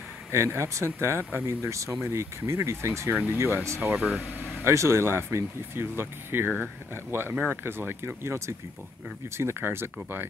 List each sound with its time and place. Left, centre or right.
0.3 s speech: right